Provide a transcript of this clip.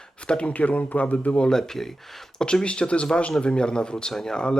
W takim kierunku, aby było lepiej. Oczywiście to jest ważny wymiar nawrócenia, ale